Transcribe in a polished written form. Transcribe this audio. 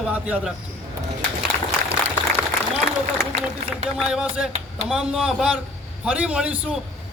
વાત યાદ રાખજો. તમામ લોકો ખૂબ મોટી સંખ્યામાં આવ્યા છે, તમામનો આભાર. ફરી મળીશું.